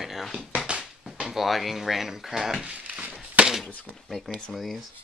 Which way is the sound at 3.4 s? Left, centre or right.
Right.